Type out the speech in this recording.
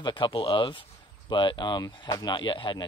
A couple of, but have not yet had